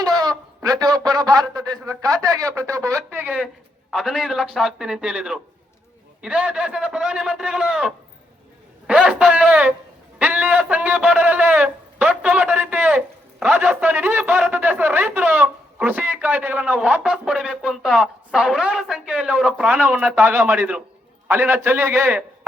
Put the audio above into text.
ಪ್ರತಿಯೊಬ್ಬರ ಭಾರತ ದೇಶದ ಖಾತೆಗೆ ಪ್ರತಿಯೊಬ್ಬ ವ್ಯಕ್ತಿಗೆ 15 ಲಕ್ಷ ಹಾಕ್ತೀನಿ ಅಂತ ಹೇಳಿದ್ರು. ಇದೇ ದೇಶದ ಪ್ರಧಾನಿ ಮಂತ್ರಿಗಳು ದೇಶದಲ್ಲಿ ದಿಲ್ಲಿಯ ಸಂಘಿ ಬಾರ್ಡರ್ ಅಲ್ಲಿ ದೊಡ್ಡ ಮಟ್ಟ ರೀತಿ ರಾಜಸ್ಥಾನ, ಇಡೀ ಭಾರತ ದೇಶದ ರೈತರು ಕೃಷಿ ಕಾಯ್ದೆಗಳನ್ನ ವಾಪಸ್ ಪಡಿಬೇಕು ಅಂತ ಸಾವಿರಾರು ಸಂಖ್ಯೆಯಲ್ಲಿ ಅವರ ಪ್ರಾಣವನ್ನ ತ್ಯಾಗ ಮಾಡಿದ್ರು. ಅಲ್ಲಿನ ಚಳಿಗೆ.